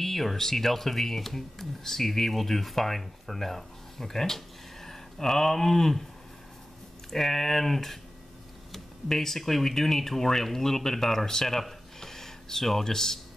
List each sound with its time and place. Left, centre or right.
0.0 s speech: centre
7.1 s speech: centre